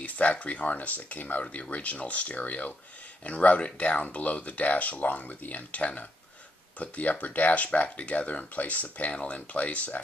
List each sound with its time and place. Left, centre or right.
0.0 s speech: left